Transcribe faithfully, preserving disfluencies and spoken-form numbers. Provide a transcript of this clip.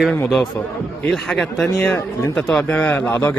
المضافة، إيه الحاجة التانية اللي انت بتوعد بيها الأعضاء؟